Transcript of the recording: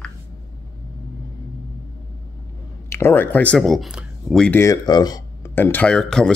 All right, quite simple. We did an entire